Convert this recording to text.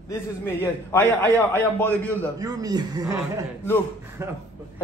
This is me, yes. I am bodybuilder. You me. Okay. Look.